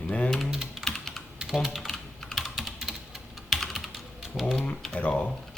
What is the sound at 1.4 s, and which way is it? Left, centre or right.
Speech, centre.